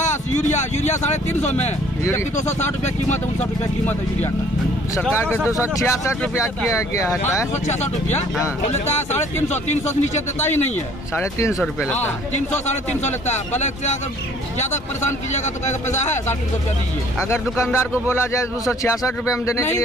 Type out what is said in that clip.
Urea 350 में, जबकि 260 रुपया कीमत है, 59 रुपया कीमत है यूरिया का। सरकार के 266 रुपया किया गया है। 266 रुपया। हाँ। वो लेता है 350, 300 से नीचे देता ही नहीं है। 350 रुपया लेता है। 300 350 लेता है। ब्लैक से अगर ज्यादा परेशान कीजिएगा तो कहेगा पैसा है, 350 रुपया दीजिए। अगर दुकानदार को बोला जाए 266 रुपये में देने के लिए।